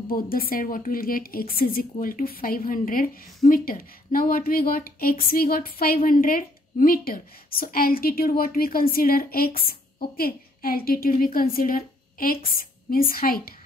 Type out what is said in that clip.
Both the side what we'll get, x is equal to 500 meter. Now what we got, x we got 500 meter. So altitude what we consider x, okay, altitude we consider x means height.